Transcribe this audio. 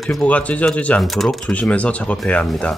튜브가 찢어지지 않도록 조심해서 작업해야 합니다.